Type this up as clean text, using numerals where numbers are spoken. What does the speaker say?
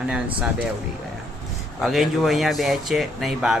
અને અંશના બે ઉડી ગયા. અગેન જુઓ, અહીંયા બે છે નહીં 12.